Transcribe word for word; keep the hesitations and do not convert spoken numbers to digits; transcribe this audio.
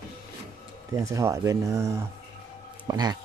Thì em sẽ hỏi bên uh, bán hàng.